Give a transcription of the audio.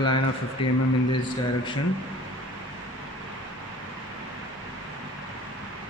Line of 50 mm in this direction.